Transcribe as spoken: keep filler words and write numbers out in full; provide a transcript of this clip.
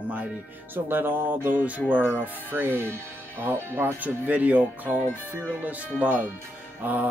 Almighty. So let all those who are afraid uh, watch a video called Fearless Love. Uh,